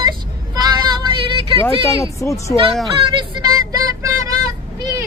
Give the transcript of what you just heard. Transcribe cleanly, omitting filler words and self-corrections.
For our iniquity. לא הייתה נצרות כשהוא היה. The punishment that brought us peace.